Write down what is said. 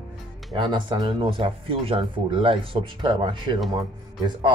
You understand? You know, it's a fusion food. Like, subscribe, and share, man. It's